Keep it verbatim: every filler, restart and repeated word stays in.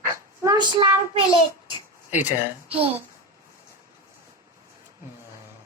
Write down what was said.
মশলার প্লেট। এইটা? হ্যাঁ।